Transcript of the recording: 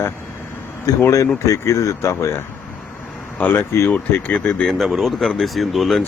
تے ہن ایہنوں ٹھیکے تے دتا ہویا۔ حالانکہ اوہ ٹھیکے تے دین دا ورودھ کردے سی اندولن۔